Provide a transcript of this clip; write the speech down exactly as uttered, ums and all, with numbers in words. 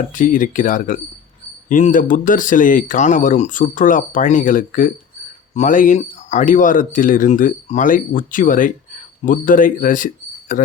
இருக்கிறார்கள். இந்த புத்தர் சிலையை காண வரும் சுற்றுலா பயணிகளுக்கு மலையின் அடிவாரத்திலிருந்து மலை உச்சி வரை புத்தரை ரசி.